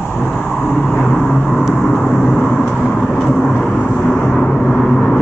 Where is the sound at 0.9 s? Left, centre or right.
Centre.